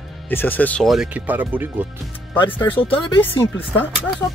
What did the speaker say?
Esse acessório aqui para Burigotto. Para estar soltando é bem simples, tá? É só